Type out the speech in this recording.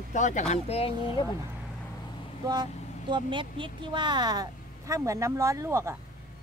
ต่อจากหันแปรนี่แล้วมัน ตัวเม็ดพริกที่ว่าถ้าเหมือนน้ำร้อนลวกอ่ะ